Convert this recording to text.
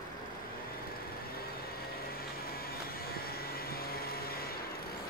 (no speech)